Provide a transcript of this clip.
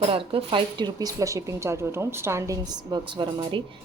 சூப்பராக இருக்குது. ₹550 plus shipping charge வரும். ஸ்டாண்டிங்ஸ் ஒர்க்ஸ் வர மாதிரி.